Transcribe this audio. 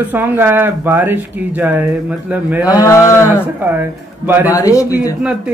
Song आया है बारिश की जाए, मतलब मेरा यार हंस रहा है बारिश, वो भी इतना।